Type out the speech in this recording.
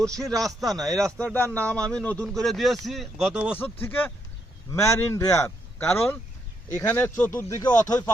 তুলসীর রাস্তা না, এই রাস্তাটার নাম আমি নতুন করে দিয়েছি গত বছর থেকে ম্যারিন ড্রাইভ। কারণ এখানে চতুর্দিকে অথই।